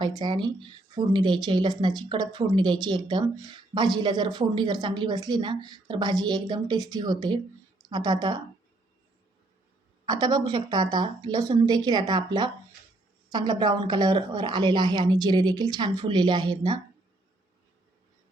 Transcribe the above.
आहे आणि फोडणी द्यायची आहे लसणाची, कडक फोडणी द्यायची एकदम. भाजीला जर फोडणी जर चांगली बसली ना तर भाजी एकदम टेस्टी होते. आता आता आता बघू शकता, आता लसूण देखील आता आपला चांगला ब्राऊन कलरवर आलेला आहे आणि जिरे देखील छान फुललेले आहेत ना.